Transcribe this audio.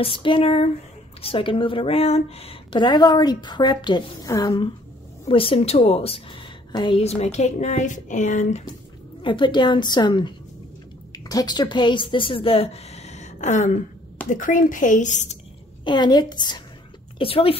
A spinner so I can move it around, but I've already prepped it with some tools. I used my cake knife and I put down some texture paste. This is the cream paste, and it's really